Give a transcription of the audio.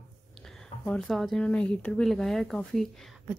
और साथ इन्होंने हीटर भी लगाया है काफ़ी।